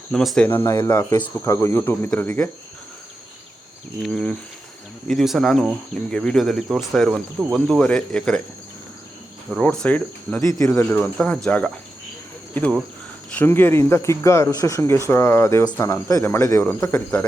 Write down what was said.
ನಮಸ್ತೆ ನನ್ನ ಎಲ್ಲ ಫೇಸ್ಬುಕ್ ಹಾಗೂ ಯೂಟ್ಯೂಬ್ ಮಿತ್ರರಿಗೆ. ಈ ದಿವಸ ನಾನು ನಿಮಗೆ ವಿಡಿಯೋದಲ್ಲಿ ತೋರಿಸ್ತಾ ಇರುವಂಥದ್ದು 1.5 ಎಕರೆ ರೋಡ್ ಸೈಡ್ ನದಿ ತೀರದಲ್ಲಿರುವಂತಹ ಜಾಗ. ಇದು ಶೃಂಗೇರಿಯಿಂದ ಕಿಗ್ಗಾ ಋಷ್ಯಶೃಂಗೇಶ್ವರ ದೇವಸ್ಥಾನ ಅಂತ ಇದೆ, ಮಳೆ ದೇವರು ಅಂತ ಕರೀತಾರೆ.